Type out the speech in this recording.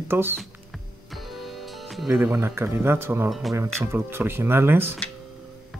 Se ve de buena calidad, obviamente son productos originales.